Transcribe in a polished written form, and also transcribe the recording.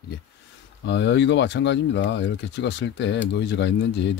이게 여기도 마찬가지입니다. 이렇게 찍었을 때 노이즈가 있는지.